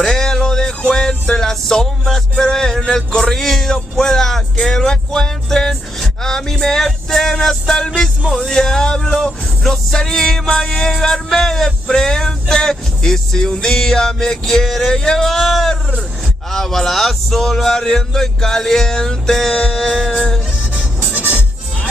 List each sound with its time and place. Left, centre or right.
0.0 s music: centre
21.1 s music: right